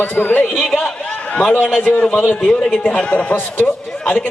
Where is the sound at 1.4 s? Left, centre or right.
Left.